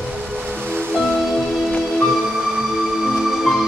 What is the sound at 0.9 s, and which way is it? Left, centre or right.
Music, centre.